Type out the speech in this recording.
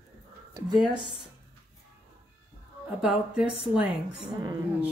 This, about this length.